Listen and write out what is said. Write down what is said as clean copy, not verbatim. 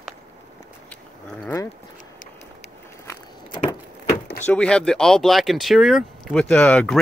All right. So we have the all black interior with the gray.